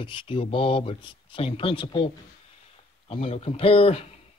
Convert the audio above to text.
It's steel ball, but it's same principle. I'm going to compare.